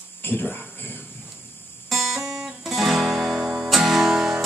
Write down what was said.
Kid Rock.